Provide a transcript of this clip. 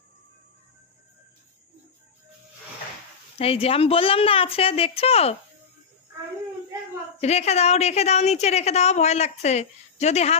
এই যে আমি বললাম না আছে, দেখছো? রেখে দাও, রেখে দাও, নিচে রেখে দাও, ভয় লাগছে যদি হাত।